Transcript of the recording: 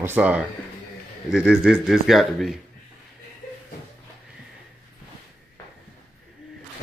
I'm sorry. This got to be.